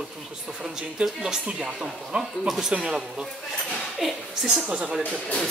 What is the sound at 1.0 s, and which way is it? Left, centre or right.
Speech, centre.